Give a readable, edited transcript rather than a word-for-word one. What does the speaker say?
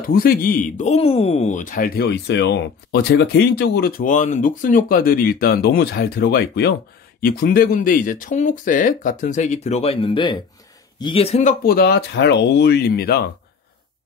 도색이 너무 잘 되어 있어요. 제가 개인적으로 좋아하는 녹슨 효과들이 일단 너무 잘 들어가 있고요. 이 군데군데 이제 청록색 같은 색이 들어가 있는데 이게 생각보다 잘 어울립니다.